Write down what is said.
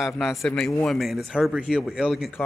59781, man. It's Herbert here with Elegant Car.